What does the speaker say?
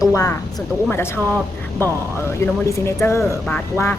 ส่วนตัวอุ้มอาจจะชอบบ่อยูโนโมรี Signature Bath เพราะว่า